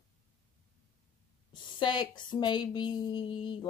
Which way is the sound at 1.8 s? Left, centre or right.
Centre.